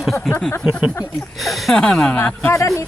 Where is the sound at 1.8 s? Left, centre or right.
Centre.